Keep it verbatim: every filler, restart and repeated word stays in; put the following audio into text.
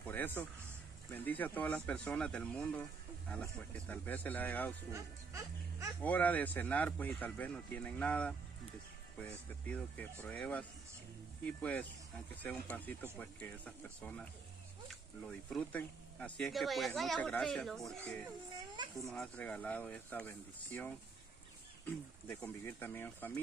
Por eso, bendice a todas las personas del mundo, a las pues que tal vez se le ha llegado su hora de cenar, pues y tal vez no tienen nada. Pues te pido que pruebas y pues aunque sea un pancito, pues que esas personas lo disfruten. Así es que pues muchas gracias porque tú nos has regalado esta bendición de convivir también en familia.